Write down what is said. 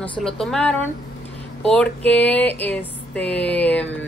No se lo tomaron porque.